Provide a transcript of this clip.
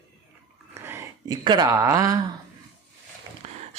ఇక్కడ.